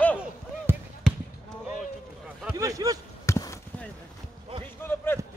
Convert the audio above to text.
Имаш, имаш! Виж го напред!